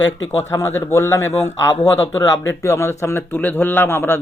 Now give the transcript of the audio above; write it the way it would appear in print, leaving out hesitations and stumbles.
কয়েকটি কথা আমাদের বললাম এবং আবহাওয়া দপ্তরের আপডেটটিও আমাদের সামনে তুলে ধরলাম। আমরা।